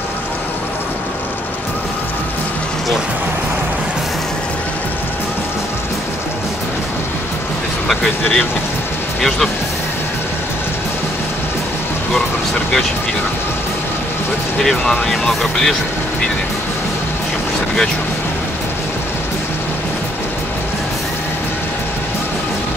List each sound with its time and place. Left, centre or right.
8.2 s speech: left
14.6 s speech: centre